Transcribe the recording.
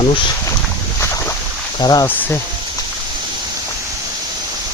মানুষ তারা আসছে।